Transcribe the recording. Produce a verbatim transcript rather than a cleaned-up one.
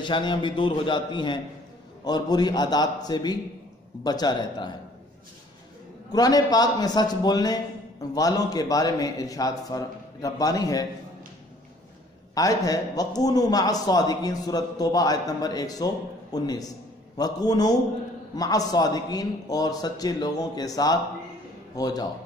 परेशानियां भी दूर हो जाती हैं और बुरी आदत से भी बचा रहता है। कुरान पाक में सच बोलने वालों के बारे में इरशाद फर रब्बानी है। आयत है वकूनू मअस सादिकीन, सूरत तौबा आयत नंबर एक सौ उन्नीस। वकूनू मअस सादिकीन, और सच्चे लोगों के साथ हो जाओ।